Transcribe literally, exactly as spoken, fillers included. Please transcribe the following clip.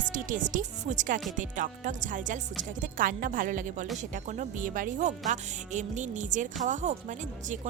Tasty tasty fuchka খেতে। টক টক ঝাল ঝাল ফুচকা খেতে কার না ভালো লাগে বলো? সেটা কোনো বিয়ে বাড়ি হোক বা এমনি নিজের খাওয়া হোক, মানে যে কোনো।